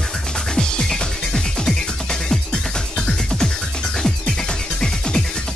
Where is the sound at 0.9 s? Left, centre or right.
Centre.